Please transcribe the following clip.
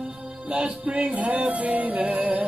Let's bring happiness.